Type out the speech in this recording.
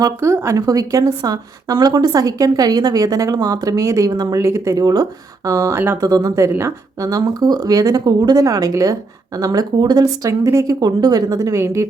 നമ്മൾക്ക് അനുഭവിക്കാൻ നമ്മളെ കൊണ്ട് സഹിക്കാൻ കഴിയുന്ന വേദനകൾ മാത്രമേ ദൈവം നമ്മളിലേക്ക് തരുള്ളൂ, അല്ലാത്തതൊന്നും തരില്ല. നമുക്ക് വേദന കൂടുതലാണെങ്കിൽ നമ്മളെ കൂടുതൽ സ്ട്രെങ്തിലേക്ക് കൊണ്ടുവരുന്നതിന് വേണ്ടി.